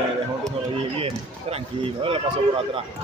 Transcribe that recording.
Dejó que no lo viene. Tranquilo, él le pasó por atrás.